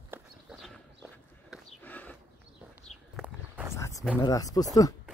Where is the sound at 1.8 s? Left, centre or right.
Left.